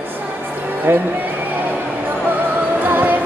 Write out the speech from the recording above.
And.